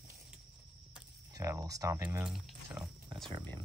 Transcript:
So that little stomping move, so that's her being.